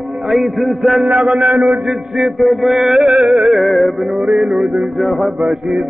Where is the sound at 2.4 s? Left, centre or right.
Centre.